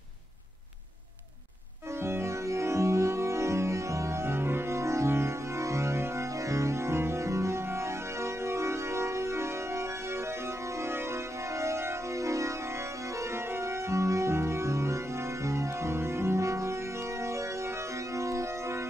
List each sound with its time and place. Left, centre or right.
2.0 s music: right
11.5 s organ: right
18.1 s music: right